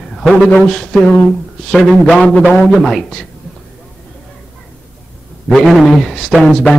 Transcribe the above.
Holy Ghost filled, serving God with all your might. The enemy stands back.